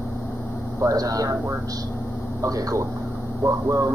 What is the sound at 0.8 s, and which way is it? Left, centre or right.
Speech, right.